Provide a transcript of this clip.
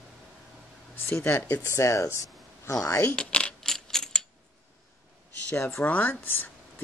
See that it says hi, chevrons.